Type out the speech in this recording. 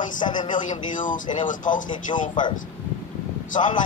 7 million views, and it was posted June 1st. So I'm like,